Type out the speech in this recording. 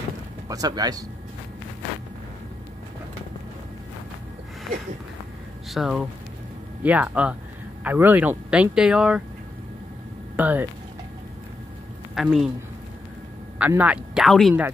What's up, guys? So, yeah, I really don't think they are, but, I mean, I'm not doubting that.